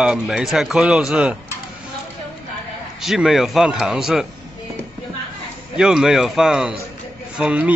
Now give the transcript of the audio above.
梅菜扣肉是既没有放糖色，又没有放蜂蜜。